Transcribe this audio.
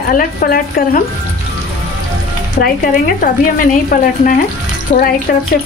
A lot पलट कर हम फ्राई करेंगे। तो अभी हमें नहीं पलटना है, थोड़ा एक तरफ से।